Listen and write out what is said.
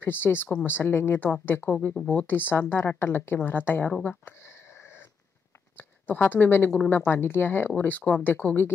फिर से इसको मसल लेंगे। तो आप देखोगे कि बहुत ही शानदार आटा लग के हमारा तैयार होगा। तो हाथ में मैंने गुनगुना पानी लिया है और इसको आप देखोगे कि।